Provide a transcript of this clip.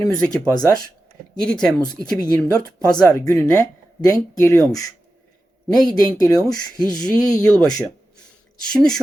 Önümüzdeki pazar 7 Temmuz 2024 pazar gününe denk geliyormuş. Ne denk geliyormuş? Hicri yılbaşı. Şimdi